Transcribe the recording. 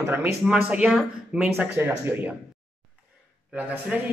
Contra més massa hi ha, menys acceleració hi ha. La tercera llei.